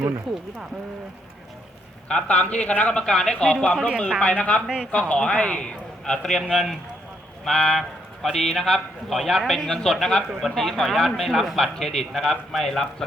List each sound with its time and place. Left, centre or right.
2.0 s speech: centre
3.1 s a man's voice: centre
4.6 s speech: centre
4.9 s a man's voice: centre